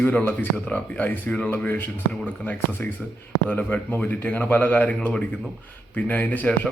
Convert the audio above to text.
യുവിലുള്ള physiotherapy, ICUവിലുള്ള പേഷ്യൻസിന് കൊടുക്കുന്ന exercise, അതുപോലെ ബെഡ് മൊബിലിറ്റി, അങ്ങനെ പല കാര്യങ്ങൾ പഠിക്കുന്നു. പിന്നെ അതിന് ശേഷം